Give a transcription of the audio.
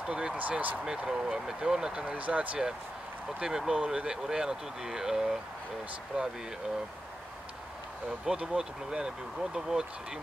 179 metrov meteorne kanalizacije, potem je bilo urejeno tudi, se pravi, vodovod, obnovljen je bil vodovod in.